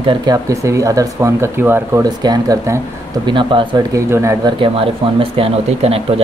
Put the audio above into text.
करके आप किसी भी अदर्स फ़ोन का QR code scan करते हैं तो बिना पासवर्ड के ही जो नेटवर्क है हमारे फ़ोन में स्कैन होते ही कनेक्ट हो जाता।